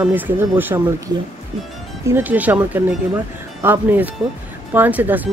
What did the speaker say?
हमने इसके अंदर वो शामिल किया। तीनों चीज़ें शामिल करने के बाद आपने इसको 5 से 10।